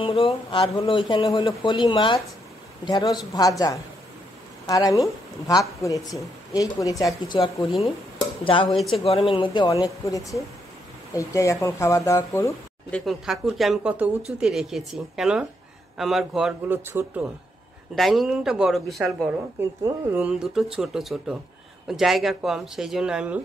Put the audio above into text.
কুমড়ো, আর হলো ওইখানে হলো ফলি মাছ, ঢেঁড়স ভাজা, আর আমি ভাত করেছি, এই করেছি, আর কিছু আর করিনি। যা হয়েছে গরমের মধ্যে অনেক করেছি, এইটাই এখন খাওয়া দাওয়া করুক। দেখুন ঠাকুরকে আমি কত উঁচুতে রেখেছি, কেন আমার ঘরগুলো ছোট, ডাইনিং রুমটা বড়, বিশাল বড়, কিন্তু রুম দুটো ছোট ছোট, জায়গা কম, সেই জন্য আমি।